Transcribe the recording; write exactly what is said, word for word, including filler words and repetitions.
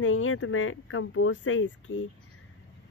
नहीं है तो मैं कंपोस्ट से इसकी।